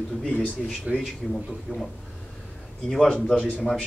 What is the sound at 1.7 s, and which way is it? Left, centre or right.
Speech, right.